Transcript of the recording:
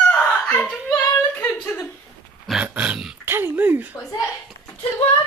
And welcome to the... Kelly, move. What is it? To the world.